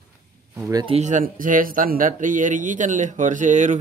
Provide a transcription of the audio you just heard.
Oh, berarti sè standar rèya can lehor sè.